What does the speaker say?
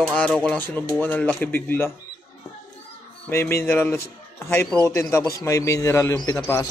Araw ko lang sinubukan, ang laki bigla. May mineral, high protein tapos may mineral yung pinapasok.